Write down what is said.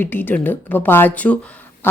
കിട്ടിയിട്ടുണ്ട്. അപ്പോൾ പാച്ചു.